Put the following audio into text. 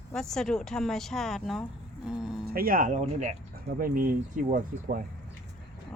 วัสดุธรรมชาติเนาะ ใช้หญ้าเรานี่แหละ เราไม่มีขี้วัวขี้ควาย